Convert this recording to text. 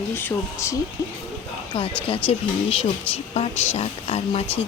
সবজি। তো আজকে আছে ভেন্ডি সবজি, পাট শাক আর মাছের।